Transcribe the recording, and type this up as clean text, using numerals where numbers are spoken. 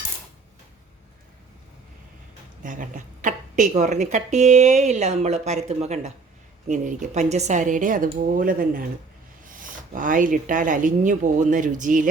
ഇതാ കണ്ട, കട്ടി കുറഞ്ഞ് കട്ടിയേ ഇല്ല. നമ്മൾ പരത്തുമ്പോൾ കണ്ടോ ഇങ്ങനെ ഇരിക്കും. പഞ്ചസാരയുടെ അതുപോലെ തന്നെയാണ്. വായിലിട്ടാൽ അലിഞ്ഞു പോകുന്ന രുചിയിൽ.